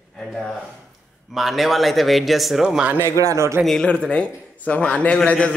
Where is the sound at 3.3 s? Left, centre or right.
Right.